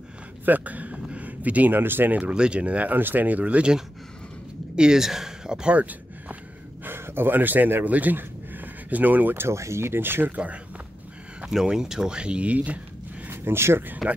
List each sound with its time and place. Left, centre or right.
0.5 s speech: right
0.9 s a sound: centre
1.2 s a sound: right
1.8 s speech: right
2.3 s speech: centre
4.7 s speech: centre
5.8 s a sound: right
6.8 s speech: right
9.3 s speech: right
9.6 s speech: right
10.3 s speech: right
11.4 s speech: centre; by 12.8 s right
13.3 s speech: right